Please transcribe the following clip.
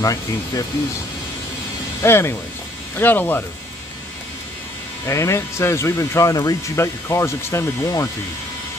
1950s. Anyways, I got a letter. And it says, we've been trying to reach you about your car's extended warranty.